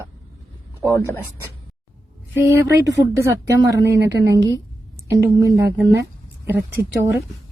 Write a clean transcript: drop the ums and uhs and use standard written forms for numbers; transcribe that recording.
All the best. Favourite food സത്യം പറഞ്ഞു കഴിഞ്ഞിട്ടുണ്ടെങ്കിൽ എന്റെ ഉമ്മ ഉണ്ടാക്കുന്ന ഇറച്ചിച്ചോറ്.